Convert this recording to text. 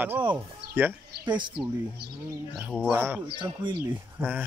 Oh, Yeah? Peacefully. Wow. Tranquilli.